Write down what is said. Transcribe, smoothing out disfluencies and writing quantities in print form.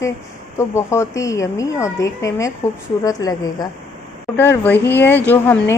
तो बहुत ही यमी और देखने में खूबसूरत लगेगा। पाउडर वही है जो हमने।